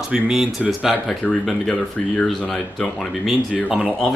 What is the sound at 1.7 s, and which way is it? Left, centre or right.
Speech, centre.